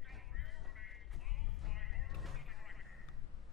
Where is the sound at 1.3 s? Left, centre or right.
Left.